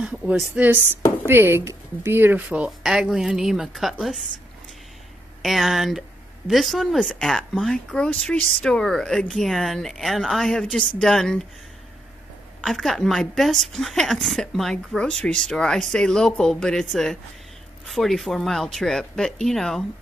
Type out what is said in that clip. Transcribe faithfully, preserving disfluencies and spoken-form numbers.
Was this big, beautiful Aglaonema cutlass. And this one was at my grocery store again, and I have just done, I've gotten my best plants at my grocery store. I say local, but it's a forty-four mile trip. But, you know,